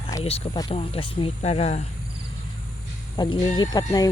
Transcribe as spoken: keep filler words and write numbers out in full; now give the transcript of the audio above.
Ayos ko pa itong classmate para paglilipat na yung